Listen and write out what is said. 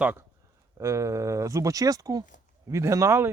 Так, зубочистку відгинали.